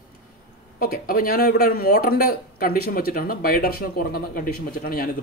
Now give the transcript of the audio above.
Okay, അപ്പോൾ ഞാൻ ഇവിടെ ഒരു മോട്ടറിന്റെ കണ്ടീഷൻ വെച്ചിട്ടാണ്, ബൈഡയറക്ഷണൽ കുറങ്ങുന്ന കണ്ടീഷൻ വെച്ചിട്ടാണ് ഞാനിത്.